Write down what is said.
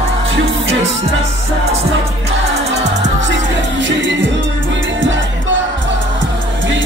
Cute face, nice size, like she's got kitty hood with it like.